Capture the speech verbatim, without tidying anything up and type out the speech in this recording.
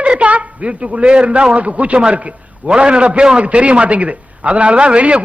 இருக்க? வீட்டுக்குள்ளே இருந்தா உனக்கு கூச்சமா இருக்கு, உலக நடப்பே உனக்கு தெரிய மாட்டேங்குது. அதனாலதான் வெளியே.